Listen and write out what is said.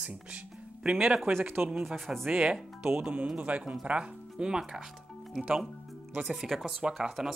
Simples. Primeira coisa que todo mundo vai fazer é, todo mundo vai comprar uma carta. Então, você fica com a sua carta na